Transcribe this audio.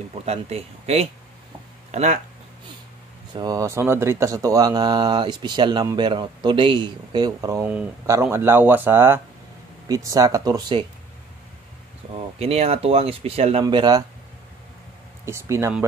Importante, okay? Ana. So sunod rita sa tuang special number today, okay? Karong adlaw sa pizza 14. So kini ang atuang special number ha. SP number.